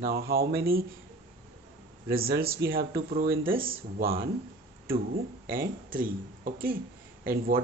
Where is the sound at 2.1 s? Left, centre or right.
Right.